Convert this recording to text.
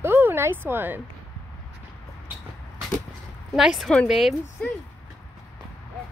Ooh, nice one. Nice one, babe.